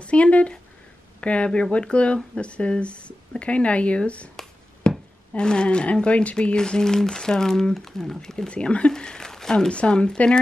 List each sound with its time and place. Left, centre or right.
0.0 s speech: left
4.9 s a sound: centre
5.4 s speech: left
6.5 s speech: centre
8.5 s speech: left
9.7 s speech: left